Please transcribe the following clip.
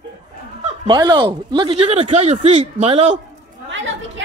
Milo, look, you're going to cut your feet, Milo. Milo, be careful.